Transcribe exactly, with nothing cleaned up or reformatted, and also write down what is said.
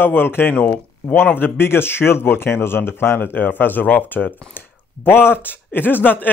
Volcano, one of the biggest shield volcanoes on the planet Earth, has erupted. But it is not.